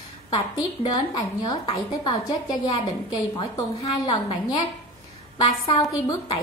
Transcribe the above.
Và tiếp đến là nhớ tẩy tế bào chết cho da định kỳ mỗi tuần 2 lần bạn nhé. Và sau khi bước tẩy